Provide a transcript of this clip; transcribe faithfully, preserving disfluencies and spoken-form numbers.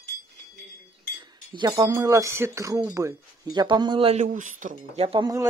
Я помыла все трубы, я помыла люстру, я помыла.